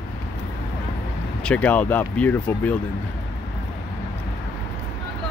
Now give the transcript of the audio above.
Check out that beautiful building.